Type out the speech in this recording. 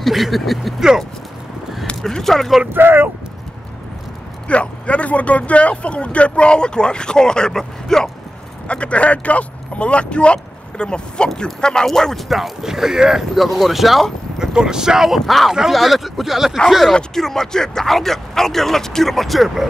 Yo, if you trying to go to jail, yo, you all niggas want to go to jail? Fucking with Gay Broadway, come on, come on here, man. Yo, I got the handcuffs. I'ma lock you up, and then I'ma fuck you. Have my way with you now. Yeah. You all going to go to the shower? And go to the shower? How? What you got electric chair, I don't get electrocuted in my chair. I don't get electrocuted in my chair, man.